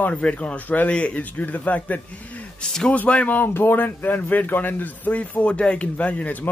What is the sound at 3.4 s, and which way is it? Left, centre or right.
Speech, left.